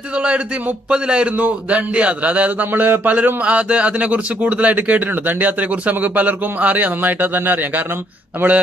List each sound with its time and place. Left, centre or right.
0.1 s a man's voice: centre